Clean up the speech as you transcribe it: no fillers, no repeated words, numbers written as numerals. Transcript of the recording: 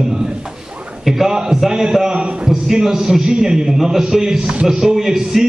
Яка зайнята постійно служінням йому, вона влаштовує всі.